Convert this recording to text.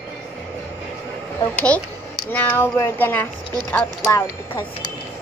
Okay, now we're gonna speak out loud because